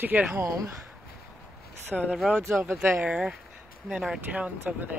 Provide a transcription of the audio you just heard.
To get home. So the road's over there, and then our town's over there.